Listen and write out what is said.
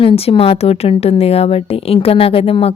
నుంచి మాతోటి ఉంటుంది కాబట్టి. ఇంకా నాకైతే మా